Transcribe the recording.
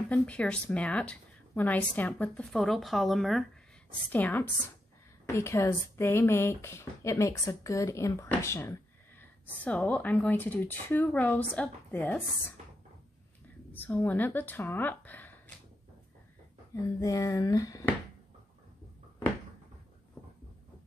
And Pierce mat when I stamp with the photopolymer stamps, because it makes a good impression. So I'm going to do 2 rows of this. So one at the top, and then